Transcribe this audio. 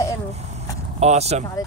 And Awesome.